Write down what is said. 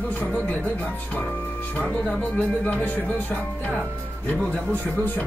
Shwabble, glibble, glab, schwab. Schwabble, dabble, glibble, glabble, shribble, shrab, dab. Dribble, dabble, shribble, shrab.